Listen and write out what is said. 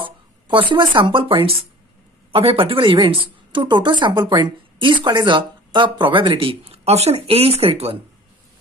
Possible sample points of a particular events to total sample point is called as a probability. Option A is correct one.